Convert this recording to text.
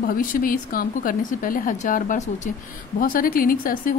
भविष्य में इस काम को करने से पहले 1000 बार सोचें। बहुत सारे क्लिनिक्स ऐसे।